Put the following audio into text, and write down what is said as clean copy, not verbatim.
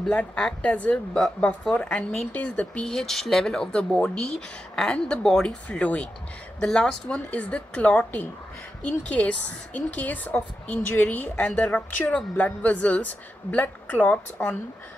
Blood act as a buffer and maintains the pH level of the body and the body fluid. The last one is the clotting. In case of injury and the rupture of blood vessels, blood clots on